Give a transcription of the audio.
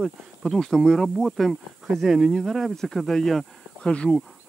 Потому что мы работаем, хозяину не нравится, когда я хожу.